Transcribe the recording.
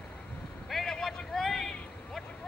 Beta, watch the green! Watch the